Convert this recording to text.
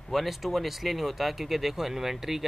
1:1 इसलिए नहीं होता क्योंकि देखो इन्वेंट्री के